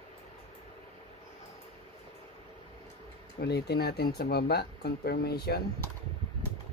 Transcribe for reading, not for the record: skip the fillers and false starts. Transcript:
Ulitin natin sa baba, confirmation.